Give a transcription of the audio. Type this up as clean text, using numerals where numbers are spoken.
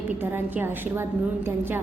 पितरांचे आशीर्वाद मिळून त्यांच्या.